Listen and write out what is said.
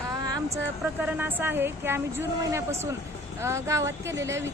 आमचं प्रकरण असं आहे की आम्ही जून महिन्यापासून गावात केलेल्या.